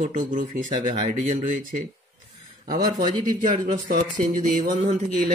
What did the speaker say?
Group হিসাবে hydrogen রয়েছে। আবার পজিটিভ চার্জগ্রস্ত অক্সিজেন যদি এই বন্ধন থেকে।